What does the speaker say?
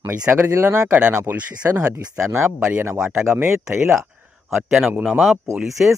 મહીસાગર જિલ્લાના Kadana police station હદ વિસ્તારના બારિયાના વાટા ગામે થયેલા હત્યાના ગુનામાં પોલીસે